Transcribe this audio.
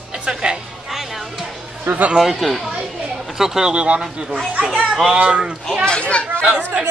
It's okay. I know. She doesn't like it. It's okay, we wanted you to.